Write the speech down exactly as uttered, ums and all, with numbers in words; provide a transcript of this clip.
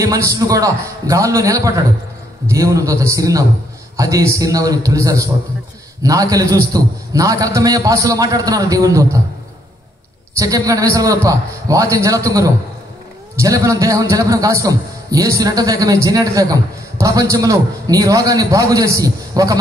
మనుషులు కూడా గాల్లో నిలబడ్డాడు. దేవుని దూత చిరునవ్వు, అదే చిరునవ్వుని తొలిసారి చూడటం. నాకెళ్ళి చూస్తూ నాకు అర్థమయ్యే భాషలో మాట్లాడుతున్నారు దేవుని దూత. చెక్కెంగంట వేసలు తప్ప వాతిని జలతుంగరు జలపిన దేహం జలపిన కాష్టం ఏసు నెట్ట దేహమే జనెట దేహం. ప్రపంచంలో నీ రోగాన్ని బాగు చేసి ఒక.